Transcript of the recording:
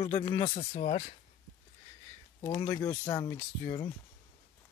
Burada bir masası var. Onu da göstermek istiyorum.